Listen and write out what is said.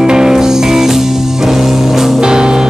(no speech)